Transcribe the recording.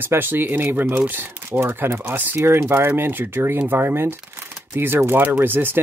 Especially in a remote or kind of austere environment or dirty environment. These are water resistant.